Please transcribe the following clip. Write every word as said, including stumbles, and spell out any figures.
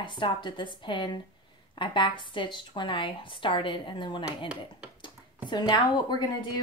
I stopped at this pin, I backstitched when I started and then when I ended. So now what we're gonna do